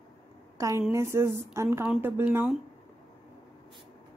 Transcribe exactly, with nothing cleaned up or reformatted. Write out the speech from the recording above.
Kindness is uncountable noun.